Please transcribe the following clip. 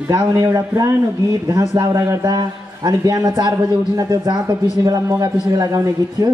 गाउने एउटा पुरानो गीत, घाँस दाउरा गर्दा अनि बिहान 4 बजे उठिन त्यो जाँतो पिस्ने बेला, मगा पिस्ने बेला गाउने गीत थियो।